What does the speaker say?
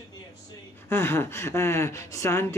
Sydney FC. Sandy.